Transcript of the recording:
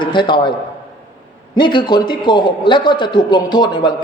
ถึงท้ายทอย นี่คือคนที่โกหกและก็จะถูกลงโทษในวัน